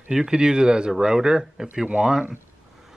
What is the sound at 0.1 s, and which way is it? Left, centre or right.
A man's voice, centre.